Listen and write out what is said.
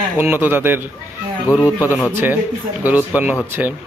উন্নত জাতের গরু উৎপাদন হচ্ছে, গরু উৎপন্ন হচ্ছে।